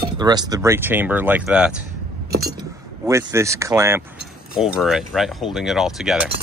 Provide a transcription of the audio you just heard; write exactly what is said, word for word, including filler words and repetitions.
The rest of the brake chamber like that, with this clamp over it, right? Holding it all together.